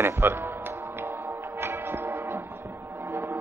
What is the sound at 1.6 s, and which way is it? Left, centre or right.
Music, right.